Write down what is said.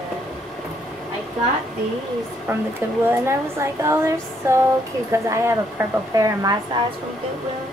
I got these from the Goodwill, and I was like, oh, they're so cute, because I have a purple pair in my size from Goodwill.